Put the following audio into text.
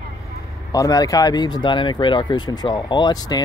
Automatic high beams and dynamic radar cruise control. All that's standard.